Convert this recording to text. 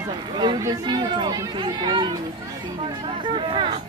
It was a senior prank, and so the goalie was a senior.